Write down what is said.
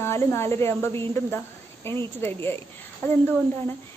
4-4:30 ആകുമ്പോൾ വീണ്ടും ദാ എണീറ്റ് റെഡിയായി. അതെന്തുകൊണ്ടാണ്?